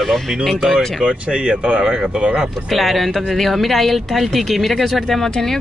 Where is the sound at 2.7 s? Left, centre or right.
Centre.